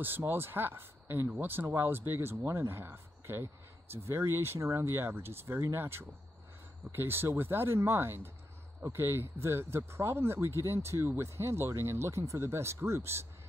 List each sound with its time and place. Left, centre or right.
0.3 s speech: right